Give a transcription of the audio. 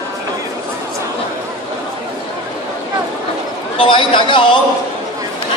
各位大家好。